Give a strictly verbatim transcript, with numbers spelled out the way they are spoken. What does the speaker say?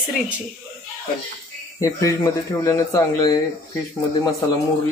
तिसरीची. हे फ्रीजमध्ये ठेवल्यानं चांगलं आहे, फिशमध्ये मसाला मुरले.